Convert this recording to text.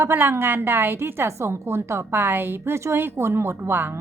ว่าพลังงานใดที่จะส่งคุณต่อไปเพื่อช่วยให้คุณหมดหวัง